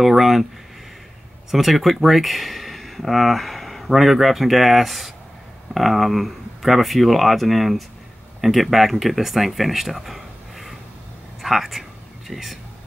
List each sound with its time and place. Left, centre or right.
0.0 s speech: centre
1.5 s speech: centre